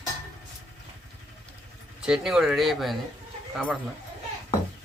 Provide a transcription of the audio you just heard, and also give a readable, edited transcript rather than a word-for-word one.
చట్నీ కూడా రెడీ అయిపోయింది, కనపడుతుందా?